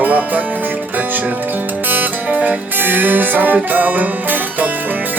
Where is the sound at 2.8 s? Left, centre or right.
Right.